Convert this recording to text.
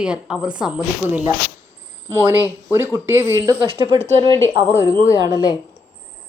ചെയ്യാൻ അവർ സമ്മതിക്കുന്നില്ല. മോനെ, ഒരു കുട്ടിയെ വീണ്ടും കഷ്ടപ്പെടുത്തുവാൻ വേണ്ടി അവർ ഒരുങ്ങുകയാണല്ലേ?